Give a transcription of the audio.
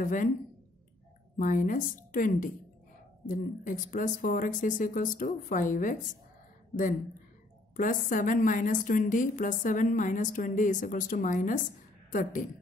7 minus 20. Then x plus 4x is equals to 5x. Then plus 7 minus 20, plus 7 minus 20 is equals to minus 13.